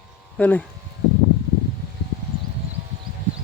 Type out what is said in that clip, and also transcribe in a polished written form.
नै।